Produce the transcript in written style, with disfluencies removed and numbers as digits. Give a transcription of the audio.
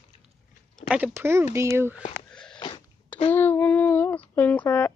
I could prove to you.